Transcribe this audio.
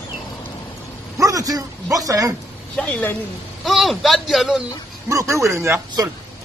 Brother ti boxer yẹn. Ṣẹ́yìn lẹ́ni ni. Daddy ẹ lónìí. Mo rò pé wèrè ni a, sorry.